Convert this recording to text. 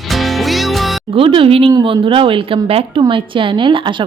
Good evening বন্ধুরা, welcome back to my channel. Asha